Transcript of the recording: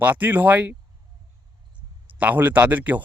বাতিল হয়, তাহলে তাদেরকে।